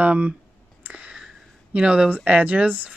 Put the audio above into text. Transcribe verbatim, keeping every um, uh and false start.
Um, you know, those edges.